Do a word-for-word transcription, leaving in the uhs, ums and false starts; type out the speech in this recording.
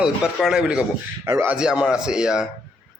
উৎপাত কৰা নাই বুলি ক'ব। আৰু আজি আমাৰ আছে এয়া।